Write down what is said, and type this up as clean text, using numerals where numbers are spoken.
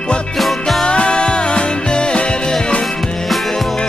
Cuatro candeleros negros.